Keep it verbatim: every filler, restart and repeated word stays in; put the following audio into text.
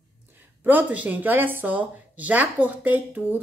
Pronto, gente, olha só, já cortei tudo.